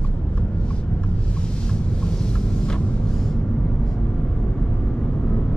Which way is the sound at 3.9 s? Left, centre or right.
Left.